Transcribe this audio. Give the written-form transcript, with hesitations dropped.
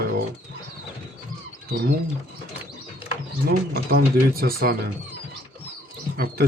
Тому, ну, а там дивіться самі. Аптечка.